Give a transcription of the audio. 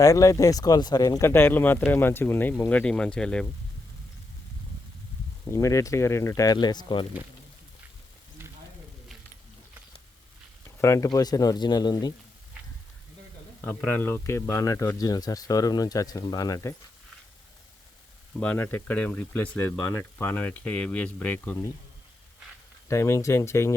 టైర్లు అయితే వేసుకోవాలి సార్. వెనక టైర్లు మాత్రమే మంచిగా ఉన్నాయి, ముంగటి మంచిగా లేవు. ఇమీడియట్లీగా రెండు టైర్లు వేసుకోవాలి మనం. Front position original ఉంది. అప్రాన్లో okay. Bonnet original sir, showroom నుంచి వచ్చిన బానటే. బానట్ ఎక్కడేం రీప్లేస్ లేదు. బానట్ పానవెట్లే. ఏబిఎస్ బ్రేక్ ఉంది. Timing chain change.